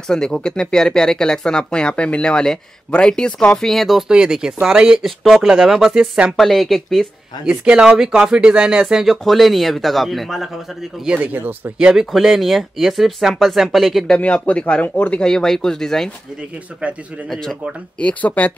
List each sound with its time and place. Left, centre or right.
0.1 s speech: centre
4.1 s speech: centre
7.4 s speech: centre
11.2 s speech: right
11.8 s speech: centre
14.1 s speech: centre
17.3 s speech: centre